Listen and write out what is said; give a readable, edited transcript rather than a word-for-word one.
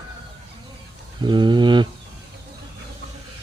อืม